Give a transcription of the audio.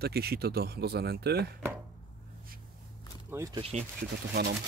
Takie sito do zanęty. No i wcześniej przygotowaną